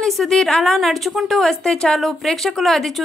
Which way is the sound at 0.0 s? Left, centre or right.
Centre.